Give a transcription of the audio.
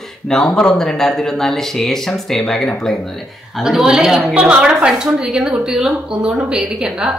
November 1, 2024 ശേഷം stay ബാക്കിന് apply ചെയ്യുന്നവര്. അതുപോലെ ഇപ്പം അവിടെ പഠിച്ചുകൊണ്ടിരിക്കുന്ന കുട്ടികളും ഒന്നുകൊണ്ടും പേടിക്കണ്ട.